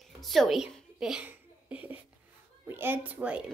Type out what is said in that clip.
Sorry. We